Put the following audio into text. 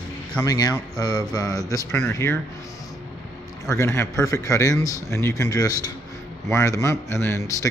Coming out of this printer here are going to have perfect cut ends, and you can just wire them up and then stick